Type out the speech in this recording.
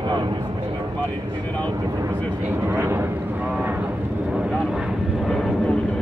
Out. He's switching everybody in and out, different positions, all right? Donovan, you throw today.